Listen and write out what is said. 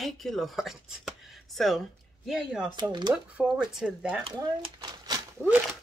Thank you, Lord. So, yeah, y'all. So look forward to that one. Ooh.